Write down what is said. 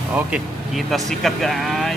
Oke, kita sikat guys.